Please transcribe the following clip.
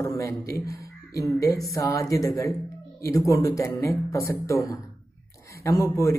ഗവൺമെൻറ്റിൻ്റെ സാധ്യതകൾ ഇതുകൊണ്ട് തന്നെ പ്രസക്തവുമാണ്. നമ്മളിപ്പോൾ ഒരു